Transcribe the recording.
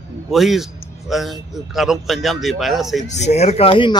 वही कार्यों को अंजाम दे पाएगा सही तरीके से। शहर का ही।